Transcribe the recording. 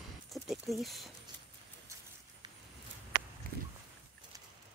It's a big leaf.